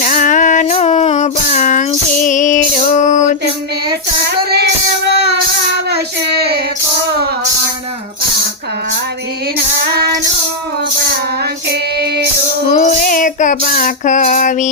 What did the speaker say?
વિનાનું પાંખીડું. તેમને સાસરે વળાવશે કોણ? પાંખા વિનાનું પાંખેડું. એક પાંખ.